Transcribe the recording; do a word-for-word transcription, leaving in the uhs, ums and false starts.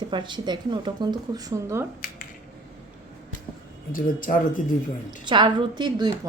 পারছি, দেখেন ওটা কিন্তু খুব সুন্দর। এটা হলো চার রতি দুই পয়েন্ট। চার রতি দুই।